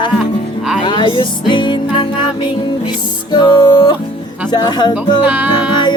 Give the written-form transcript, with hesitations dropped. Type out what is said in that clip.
Ayos din ang aming disco sa tugtog na.